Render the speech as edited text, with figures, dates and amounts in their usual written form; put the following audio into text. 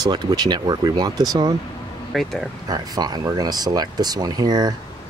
Select which network we want this on. Right there. All right, fine. We're gonna select this one here.